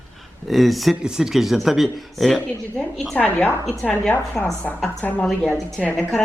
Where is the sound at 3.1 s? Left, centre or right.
Left.